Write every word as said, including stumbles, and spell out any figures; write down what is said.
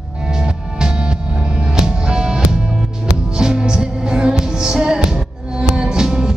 We can tell each other.